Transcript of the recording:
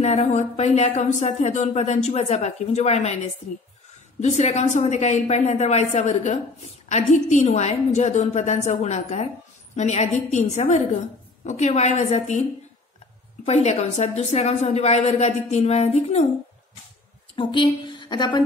लिहिणार आहोत. पहिल्या कंसात ह्या दोन पदांची वजाबाकी म्हणजे y minus 3. दुसऱ्या कंसामध्ये काय येईल? पहिल्यांदा वायचा वर्ग अधिक 3y म्हणजे या दोन पदांचा गुणाकार आणि अधिक 3चा वर्ग. ओके, वाय वजा 3 पहिल्या कंसात, दुसऱ्या कंसामध्ये वाय वर्ग अधिक 3y अधिक 9. ओके, आता आपण.